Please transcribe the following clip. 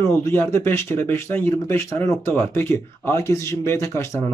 olduğu yerde 5 kere 5'ten 25 tane nokta var. Peki A kesişim B'de kaç tane